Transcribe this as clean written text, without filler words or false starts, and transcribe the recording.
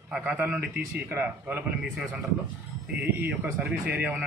ఆ ఖాతాల నుండి తీసి ఇక్కడ గౌలపల్లి మీ సేవ సెంటర్లో ఈ యొక్క సర్వీస్ ఏరియా ఉన్న.